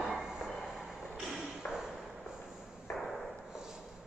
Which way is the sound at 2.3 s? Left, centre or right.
Centre.